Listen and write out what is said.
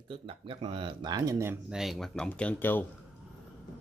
Cước đập rất là đã nha anh em. Đây, hoạt động trơn tru.